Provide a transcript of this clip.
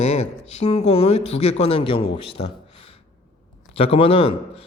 흰 공을 두 개 꺼낸 경우 봅시다. 자, 그러면은